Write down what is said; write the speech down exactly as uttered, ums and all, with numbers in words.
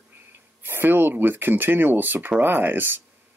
filled with continual surprise.